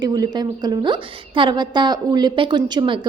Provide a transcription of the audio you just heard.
ఉల్లిపాయ ముక్కలును. తర్వాత ఉల్లిపాయ కొంచెం మగ్గ.